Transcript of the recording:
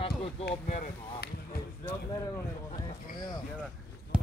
Kako je to odmereno, a? Sve odmereno, nego ne.